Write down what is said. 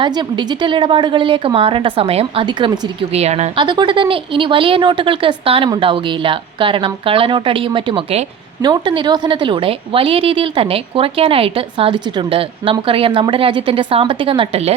രാജ്യം ഡിജിറ്റൽ ഇടപാടുകളിലേക്ക് മാറേണ്ട സമയം അതിക്രമിച്ചിരിക്കുകയാണ്. അതുകൊണ്ട് തന്നെ ഇനി വലിയ നോട്ടുകൾക്ക് സ്ഥാനമുണ്ടാവുകയില്ല. കാരണം കള്ളനോട്ടടിയും മറ്റുമൊക്കെ നോട്ട് നിരോധനത്തിലൂടെ വലിയ രീതിയിൽ തന്നെ കുറയ്ക്കാനായിട്ട് സാധിച്ചിട്ടുണ്ട്. നമുക്കറിയാം, നമ്മുടെ രാജ്യത്തിന്റെ സാമ്പത്തിക നട്ടെല്ല്.